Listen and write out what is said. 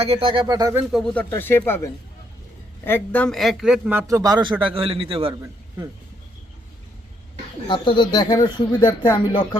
আগে টাকা পাঠাবেন, কবুতরটা সে পাবেন। একদম এক রেট, মাত্র 1200 টাকা হলে নিতে পারবেন। আপনাদের দেখানোর সুবিধার্থে আমি লক্ষ্য।